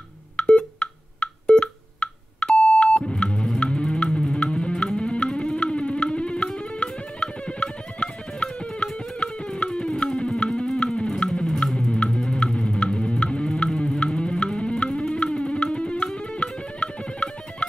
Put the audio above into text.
(no speech)